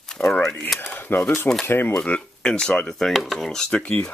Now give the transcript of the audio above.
Alrighty, now this one came with it inside the thing. It was a little sticky.